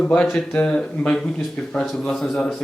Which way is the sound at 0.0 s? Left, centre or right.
Centre.